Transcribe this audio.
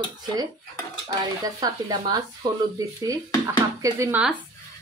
হচ্ছে। আর এটা সাপিলা মাছ, হলুদ দিছি, হাফ কেজি মাছ।